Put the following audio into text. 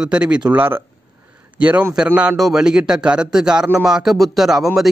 தெரிவித்துள்ளார். ஜெரோம் பெர்னாண்டோ வெளியிட்ட கருத்து காரணமாக புத்தர் அவமதி.